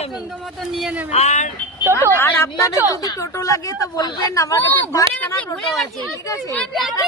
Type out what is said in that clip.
আর আর আপনাদের যদি টোটো লাগে তো বলবেন, আমার কাছে 5খানা টোটো আছে, ঠিক আছে?